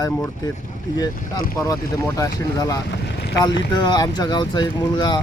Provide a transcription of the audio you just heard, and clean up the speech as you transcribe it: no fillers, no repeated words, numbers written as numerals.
मोडते. तिथे काल परवा तिथे मोठा ॲक्सिडेंट झाला. काल इथं आमच्या गावचा एक मुलगा.